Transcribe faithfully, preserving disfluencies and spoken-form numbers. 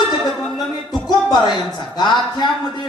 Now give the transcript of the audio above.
जगदवंदने तुकोबारायांचा गाथ्यामध्ये.